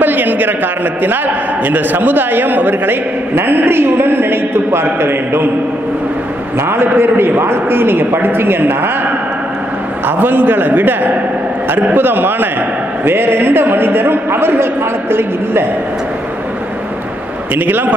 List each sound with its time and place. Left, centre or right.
0.0 s a man's voice: right
6.7 s a man's voice: right
10.0 s a man's voice: right
17.6 s a man's voice: right